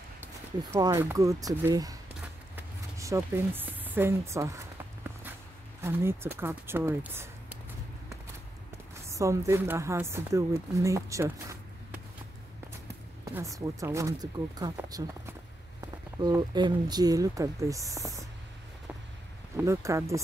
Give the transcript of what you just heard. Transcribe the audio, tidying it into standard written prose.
Before I go to the shopping center, I need to capture it. Something that has to do with nature. That's what I want to go capture. OMG, look at this. Look at this.